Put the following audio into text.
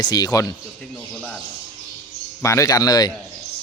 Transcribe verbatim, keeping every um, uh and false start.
สี่คน จบเทคโนโคราช มาด้วยกันเลย ใช่